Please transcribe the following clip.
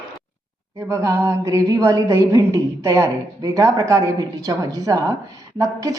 हे बघा, ग्रेव्हीवाली दही भेंडी तयार आहे. वेगळा प्रकार आहे भेंडीच्या भाजीचा, नक्कीच.